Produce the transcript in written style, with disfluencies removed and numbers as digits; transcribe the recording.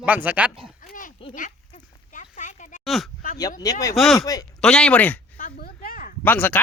บั้งสกัด เอาแม่ จับสายก็ได้ เหยียบเน็กไว้ เออ เน็กไว้ ตัวใหญ่บ่นี่ ปลาบึกเด้อ บั้งสกัด